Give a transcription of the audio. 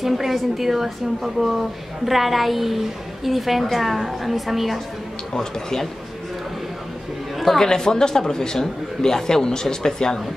Siempre me he sentido así un poco rara y diferente a mis amigas. O especial. Porque en el fondo esta profesión le hace a uno ser especial, ¿no?